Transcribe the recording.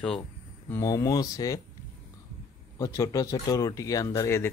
तो मोमोज है और छोटा छोटा रोटी के अंदर ये।